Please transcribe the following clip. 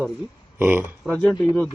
Sir ఇది present ఈరోజు.